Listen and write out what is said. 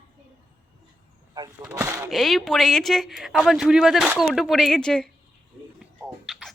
এই পড়ে গেছে আমার ঝুড়ি ভাজার কৌটো পড়ে গেছে।